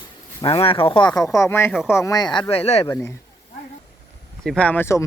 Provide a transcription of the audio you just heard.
มามา เข้าคอก เข้าคอกใหม่ เข้าคอกใหม่ อัดไว้เลยบัดนี้ สิพามาชม